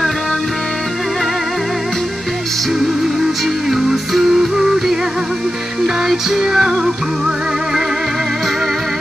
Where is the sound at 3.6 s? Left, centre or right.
Centre.